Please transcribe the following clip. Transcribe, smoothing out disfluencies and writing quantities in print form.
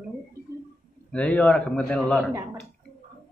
Lah iya, ora gelem ngerti lor. Ndak ngerti.